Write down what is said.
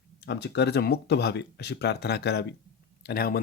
आमचे कर्ज मुक्त व्हावे अशी प्रार्थना करावी. आणि हा.